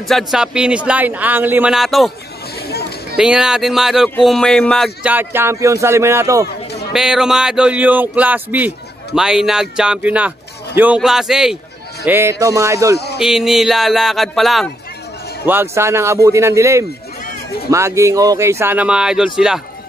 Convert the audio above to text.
Sa finish line ang lima na to. Tingnan natin mga idol kung may magcha-champion sa lima na to. Pero mga idol, yung Class B, may nag-champion na. Yung Class A, eto mga idol, inilalakad pa lang. Huwag sanang abutin ng dilim. Maging okay sana mga idol sila.